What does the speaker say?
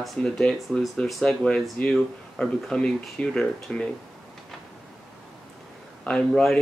And the dates lose their segues, you are becoming cuter to me. I am writing.